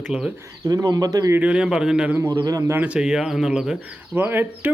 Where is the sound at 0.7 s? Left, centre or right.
Right.